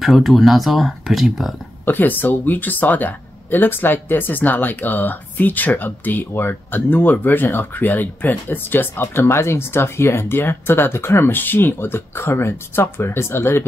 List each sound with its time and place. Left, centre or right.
0.0 s speech: centre
1.9 s speech: left